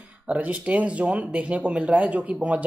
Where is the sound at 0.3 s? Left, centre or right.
Centre.